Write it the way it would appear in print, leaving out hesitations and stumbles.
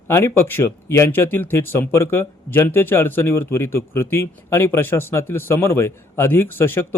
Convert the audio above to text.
आणि पक्ष यांच्यातील थेट संपर्क, जनतेच्या अडचणीवर त्वरित कृती आणि प्रशासनातील समन्वय अधिक सशक्त.